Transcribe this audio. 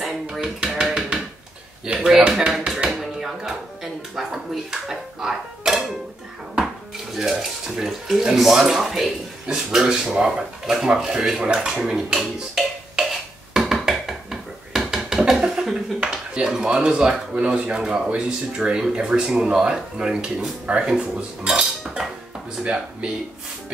Same recurring dream when you're younger, and like we, like I, oh, what the hell? Yeah, to be. Ew, and mine, sloppy. This is really sloppy. Like my poos when I have too many beers. Yeah, mine was like when I was younger, I always used to dream every single night, I'm not even kidding, I reckon for it was a month. It was about me.